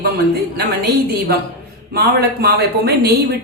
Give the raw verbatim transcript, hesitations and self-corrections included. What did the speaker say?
வந்து நம்ம நெய் தீபம், மாவிளக்கு மாவு எப்பவுமே நெய் விட்டு.